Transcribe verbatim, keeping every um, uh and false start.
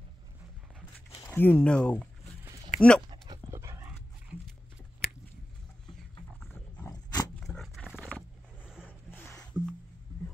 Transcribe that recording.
You know. No.